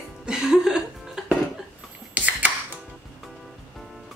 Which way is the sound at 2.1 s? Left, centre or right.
Right.